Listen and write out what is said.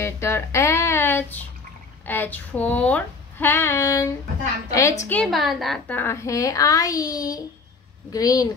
Letter H, H for hen. H के बाद आता है आई, ग्रीन।